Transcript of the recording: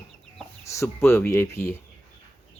ซุปเปอร์ VIP.